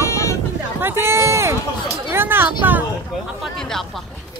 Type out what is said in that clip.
화이팅! 우연아, 아빠. 아빠 뛴대, 아빠.